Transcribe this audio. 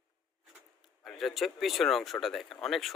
আর এটা হচ্ছে পিছনের অংশটা দেখেন, অনেক।